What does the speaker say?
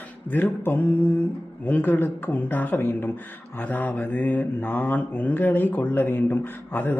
விருப்பம் உங்களுக்கு உண்டாக வேண்டும். அதாவது நான் உங்களை கொல்ல வேண்டும். அதுதான்.